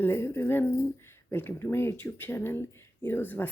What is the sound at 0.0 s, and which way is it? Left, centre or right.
Speech, left.